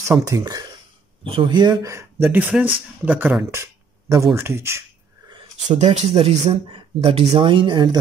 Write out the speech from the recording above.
Something. So here the difference, the current, the voltage. So that is the reason the design and the